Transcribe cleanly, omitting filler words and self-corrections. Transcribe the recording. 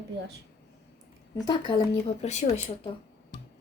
Robiłaś. No tak, ale mnie poprosiłeś o to.